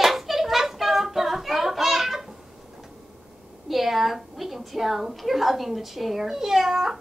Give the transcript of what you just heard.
Yeah, we can tell. You're hugging the chair. Yeah.